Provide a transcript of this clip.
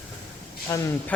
한